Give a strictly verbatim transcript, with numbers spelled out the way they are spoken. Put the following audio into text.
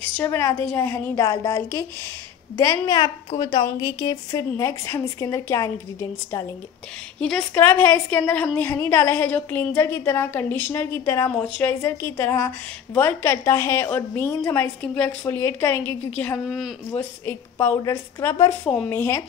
Mixture बनाते जाएँ हनी डाल डाल के। Then मैं आपको बताऊंगी कि फिर नेक्स्ट हम इसके अंदर क्या इंग्रेडिएंट्स डालेंगे। ये जो स्क्रब है इसके अंदर हमने हनी डाला है जो क्लींजर की तरह, कंडीशनर की तरह, मॉइस्चराइज़र की तरह वर्क करता है और बीन्स हमारी स्किन को एक्सफोलिएट करेंगे क्योंकि हम वो एक powder scrubber form में है।